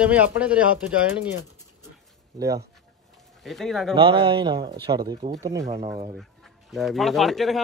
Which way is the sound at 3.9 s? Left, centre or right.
Centre.